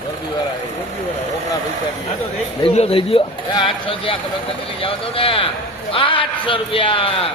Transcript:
મોરબી વાળા રોકડા પૈસા. દઈ દો, દઈ દો. 800 છે, આ ખબર નથી, જાવ તો ને 800 રૂપિયા.